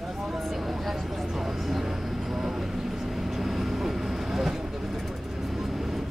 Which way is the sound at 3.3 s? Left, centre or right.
Centre.